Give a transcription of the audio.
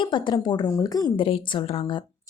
பத்திரம் போடுறவங்களுக்கு இந்த ரேட் சொல்கிறாங்க.